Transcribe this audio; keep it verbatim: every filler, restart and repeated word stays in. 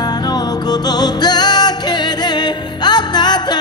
のことだけであなた。